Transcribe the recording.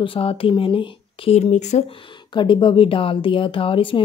तो साथ ही मैंने खीर मिक्स का डिब्बा भी डाल दिया था। और इसमें।